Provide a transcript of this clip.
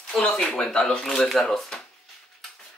1,50 los noodles de arroz.